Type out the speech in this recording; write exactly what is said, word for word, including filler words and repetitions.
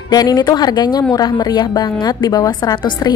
Dan ini tuh harganya murah meriah banget, di bawah seratus ribu.